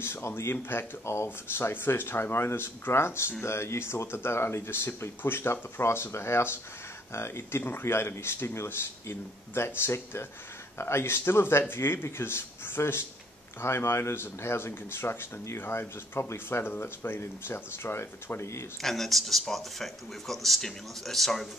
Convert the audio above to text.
On the impact of, say, first home owners grants, you thought that that only just simply pushed up the price of a house. It didn't create any stimulus in that sector. Are you still of that view? Because first homeowners and housing construction and new homes is probably flatter than it's been in South Australia for 20 years. And that's despite the fact that we've got the stimulus,